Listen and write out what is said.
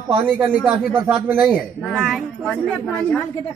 पानी का निकासी बरसात में नहीं है।